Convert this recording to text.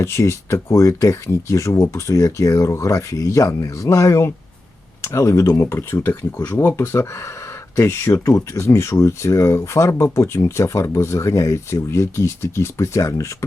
Честь такої техніки живопису, як аерографія, я не знаю. Але відомо про цю техніку живопису. Те, що тут змішується фарба, потім ця фарба заганяється в якийсь такий спеціальний шприц.